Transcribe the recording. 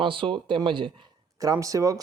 માણસો તેમજ ગ્રામસેવક.